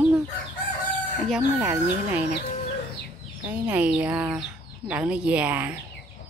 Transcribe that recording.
Nó giống nó là như thế này nè. Cái này đợi nó già.